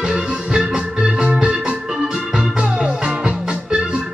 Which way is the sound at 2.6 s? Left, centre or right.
Right.